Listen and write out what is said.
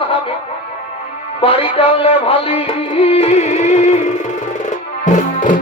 আমি বাড়ি টানলে ভালি।